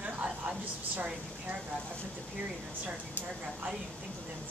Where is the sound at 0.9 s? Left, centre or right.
Right.